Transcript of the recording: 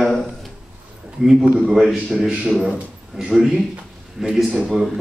Не буду говорить, что решило жюри, но если бы